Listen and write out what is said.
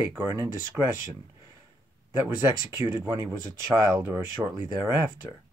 Or an indiscretion that was executed when he was a child or shortly thereafter.